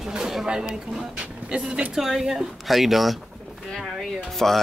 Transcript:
Everybody ready to come up? This is Victoria. How you doing? Good, how are you? Fine.